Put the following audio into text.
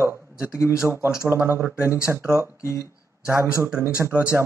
ଯେତିକି ବି ସବୁ କନଷ୍ଟେବଳ ମାନଙ୍କର ଟ୍ରେନିଂ ସେଣ୍ଟର କି ଯାହା ବି ସବୁ ଟ୍ରେନିଂ ସେଣ୍ଟର ଅଛି।